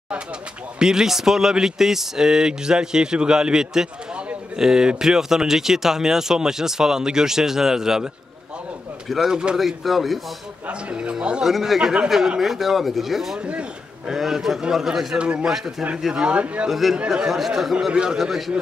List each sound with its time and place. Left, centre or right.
0.7 s speech: centre
9.1 s speech: centre
10.7 s speech: right
11.4 s speech: centre
11.8 s speech: right
12.4 s speech: centre
13.4 s a man's voice: right
14.0 s speech: centre
15.1 s speech: right
15.4 s speech: centre
16.6 s speech: centre
17.7 s speech: right